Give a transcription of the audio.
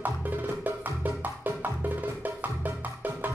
(no speech)